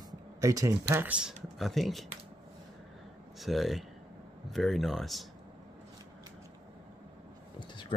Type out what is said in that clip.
18 packs, I think. So, very nice. Just